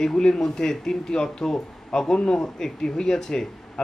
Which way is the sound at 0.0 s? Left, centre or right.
Centre.